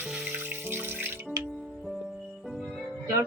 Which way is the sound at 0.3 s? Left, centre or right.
Right.